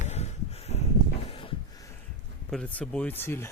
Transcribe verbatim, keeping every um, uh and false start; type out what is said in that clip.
Перед собою ціль.